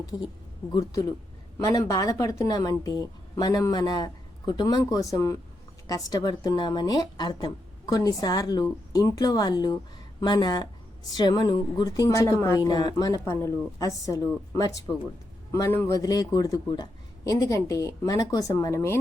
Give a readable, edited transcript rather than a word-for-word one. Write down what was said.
గుర్తులు. మనం బాధపడుతున్నామంటే మనం మన కుటుంబం కోసం కష్టపడుతున్నామనే అర్థం. కొన్నిసార్లు ఇంట్లో వాళ్ళు మన శ్రమను గుర్తించకపోయినా మన పనులు అస్సలు మర్చిపోకూడదు, మనం వదిలేయకూడదు కూడా. ఎందుకంటే మన కోసం మనమే.